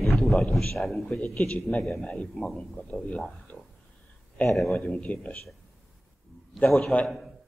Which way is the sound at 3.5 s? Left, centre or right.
Left.